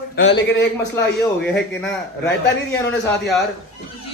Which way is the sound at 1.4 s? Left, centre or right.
Left.